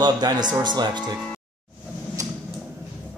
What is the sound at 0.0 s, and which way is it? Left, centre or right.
Speech, right.